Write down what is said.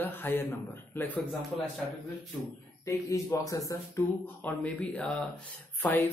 Higher number. Like for example, I started with 2. Take each box as a 2 or maybe 5.